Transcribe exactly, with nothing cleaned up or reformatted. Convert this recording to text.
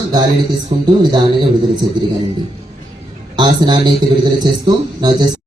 గాలిని తీసుకుంటూ నిదానంగా విడుదల చేద్దరుగానండి. ఆసనాన్ని అయితే విడుదల చేస్తూ నా.